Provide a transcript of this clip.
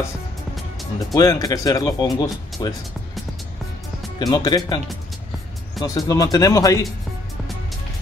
Donde puedan crecer los hongos, pues que no crezcan. Entonces lo mantenemos ahí.